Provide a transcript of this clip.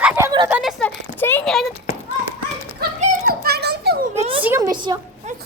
빨간색으로 변했어. 제인이가 있는. 갑자기 또 빨간색으로. 지금 몇 시야?